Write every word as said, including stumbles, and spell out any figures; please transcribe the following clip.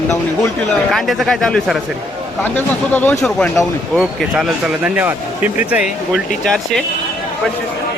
Down आहे गोल्टीला. कांद्याचं काय चालू आहे सरासरी? कांद्याचा सुद्धा दोनशे रुपये डाऊन आहे. ओके, चालेल चालेल, धन्यवाद. पिंपरीचं आहे गोल्टी चारशे पंचवीस.